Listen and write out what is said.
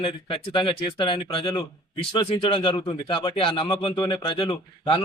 అనేది ఖచ్చితంగా చేస్తాడని ప్రజలు విశ్వసించడం జరుగుతుంది. కాబట్టి ఆ నమ్మకంతోనే ప్రజలు రాను.